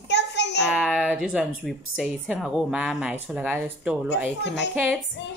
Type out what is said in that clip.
These ones we siyayithenga komama, ayitholakala esitolo, ayikho emarket.